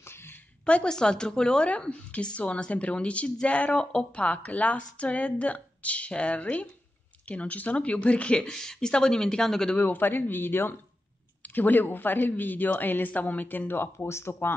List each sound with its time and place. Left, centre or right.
0.0 s a sound: left
0.7 s a woman's voice: centre
9.8 s a woman's voice: left
13.9 s speech: left